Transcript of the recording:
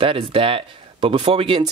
That is that. But before we get into